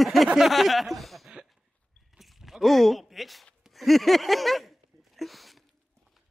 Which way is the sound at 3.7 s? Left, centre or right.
Centre.